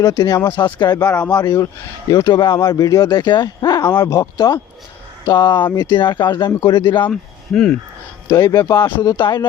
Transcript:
তিনি আমার সাবস্ক্রাইবার, আমার ইউটিউবে আমার ভিডিও দেখে, হ্যাঁ, আমার ভক্ত। তা আমি তিনার কাজটা আমি করে দিলাম। তো এই ব্যাপার শুধু তাই নয়।